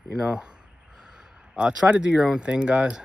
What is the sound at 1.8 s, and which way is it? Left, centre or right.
Speech, right.